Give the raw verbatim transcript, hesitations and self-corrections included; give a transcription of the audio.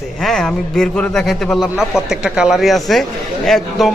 হ্যাঁ, আমি বের করে দেখাইতে পারলাম না, প্রত্যেকটা কালারই আছে একদম।